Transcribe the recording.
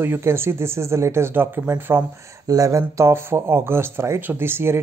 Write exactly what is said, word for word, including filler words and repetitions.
So you can see this is the latest document from eleventh of August, right? So this year.